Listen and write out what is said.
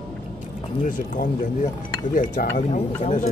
咁都食乾淨啲啊！嗰啲係炸嗰啲麵粉咧食。